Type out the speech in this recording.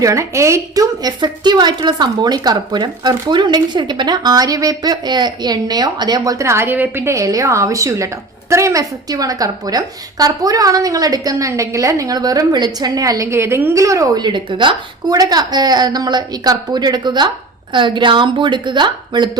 ഏറ്റവും എഫക്റ്റീവ് ആയിട്ടുള്ള സംഭവമാണ് ഈ കർപ്പൂരം. കർപ്പൂരം ഉണ്ടെങ്കിൽ ശരിക്കും പറഞ്ഞാൽ ആര്യവേപ്പ് എണ്ണയോ അതേപോലെ തന്നെ ആര്യവേപ്പിന്റെ ഇലയോ ആവശ്യമില്ല കേട്ടോ. അത്രയും എഫക്റ്റീവാണ് കർപ്പൂരം. കർപ്പൂരമാണ് നിങ്ങൾ എടുക്കുന്നുണ്ടെങ്കിൽ നിങ്ങൾ വെറും വെളിച്ചെണ്ണ അല്ലെങ്കിൽ ഏതെങ്കിലും ഒരു ഓയിൽ എടുക്കുക. കൂടെ നമ്മൾ ഈ കർപ്പൂരം എടുക്കുക, ഗ്രാമ്പു എടുക്കുക, വെളുത്തുള്ളി.